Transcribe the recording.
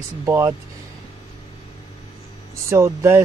But so